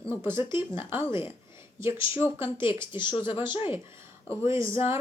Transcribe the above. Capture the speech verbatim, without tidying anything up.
Ну, позитивна, але якщо в контексті, що заважає, ви зараз.